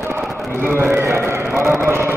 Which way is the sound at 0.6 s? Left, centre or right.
Right.